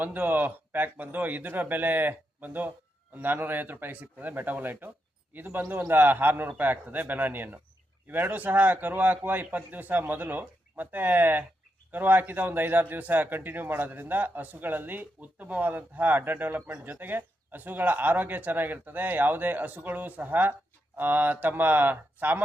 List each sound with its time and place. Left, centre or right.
0.0 s speech: right